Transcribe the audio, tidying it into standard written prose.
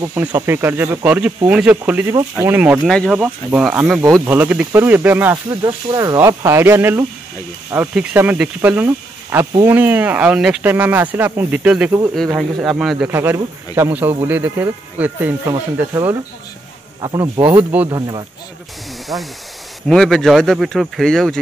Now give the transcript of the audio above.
ପୁଣି ସଫେଇ କାର୍ଯ୍ୟ ଏବେ କରୁଛି, ପୁଣି ସେ ଖୋଲିଯିବ, ପୁଣି ମଡର୍ଣ୍ଣାଇଜ ହେବ, ଆମେ ବହୁତ ଭଲକି ଦେଖିପାରିବୁ। ଏବେ ଆମେ ଆସିଲୁ, ଜଷ୍ଟ ପୁରା ରଫ୍ ଆଇଡ଼ିଆ ନେଲୁ, ଆଉ ଠିକ୍ସେ ଆମେ ଦେଖିପାରିଲୁନୁ। ଆଉ ପୁଣି ଆଉ ନେକ୍ସଟ ଟାଇମ୍ ଆମେ ଆସିଲେ ଆପଣଙ୍କୁ ଡିଟେଲ୍ ଦେଖିବୁ। ଏ ଭାଇଙ୍କ ଆମେ ଦେଖା କରିବୁ, ସେ ଆମକୁ ସବୁ ବୁଲେଇ ଦେଖେଇବେ। ଏତେ ଇନଫର୍ମେସନ୍ ଦେଇଥିବାରୁ ଆପଣଙ୍କୁ ବହୁତ ବହୁତ ଧନ୍ୟବାଦ। ରହିଲି। ମୁଁ ଏବେ ଜୟଦେବ ପୀଠରୁ ଫେରି ଯାଉଛି।